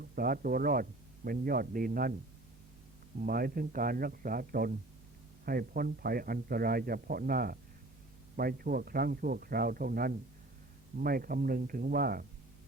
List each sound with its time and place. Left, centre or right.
0.0 s speech: right
3.2 s speech: right